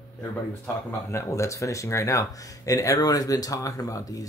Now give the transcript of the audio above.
Everybody was talking about, and that's finishing right now. And everyone has been talking about these.